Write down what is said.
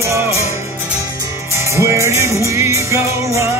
Where did we go wrong?